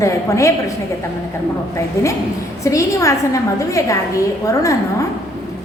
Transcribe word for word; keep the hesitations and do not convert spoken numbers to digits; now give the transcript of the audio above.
ಕೊನೆಯ ಪ್ರಶ್ನೆಗೆ ತಮ್ಮನ್ನು ಕರ್ಕೊಂಡು ಹೋಗ್ತಾ ಇದ್ದೀನಿ. ಶ್ರೀನಿವಾಸನ ಮದುವೆಗಾಗಿ ವರುಣನು.